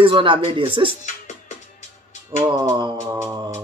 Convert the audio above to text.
This one I made the assist. Oh.